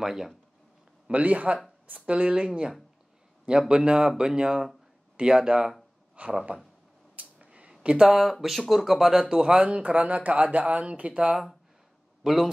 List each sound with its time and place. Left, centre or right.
0.0 s speech: centre
1.1 s speech: right; by 5.8 s centre
6.2 s speech: right
7.2 s a sound: right
7.8 s speech: right
8.1 s speech: centre
9.3 s speech: right
12.2 s a man's voice: centre